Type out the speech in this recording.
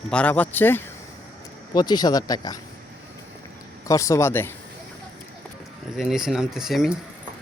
ভাড়া পাচ্ছে 25,000 টাকা খরচ বাদে। এই যে নিচে নামতেছি আমি।